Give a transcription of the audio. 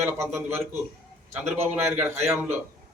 2019 వరకు చంద్రబాబు నాయుడు గారి హయాంలో.